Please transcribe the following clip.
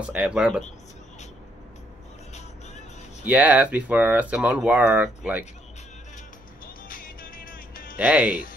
Ever, but yes, BE:FIRST, come on, work. Like, hey.